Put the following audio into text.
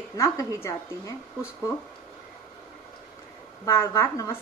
ना कही जाती हैं उसको बार बार नमस्कार।